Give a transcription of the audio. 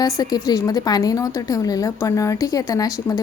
असं की फ्रीजमध्ये पाणी नव्हतं ठेवलेलं, पण ठीक आहे, आता नाशिकमध्ये.